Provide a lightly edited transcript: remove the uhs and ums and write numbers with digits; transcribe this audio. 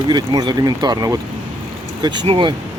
Проверить можно элементарно. Вот качнуло.